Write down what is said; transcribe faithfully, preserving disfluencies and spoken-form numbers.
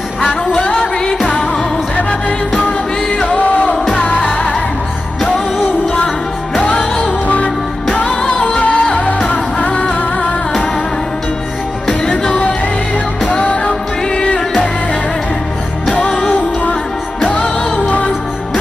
I don't worry 'cause everything's gonna be alright. No one, no one, no one can get in the way of what I'm feeling. No one, no one.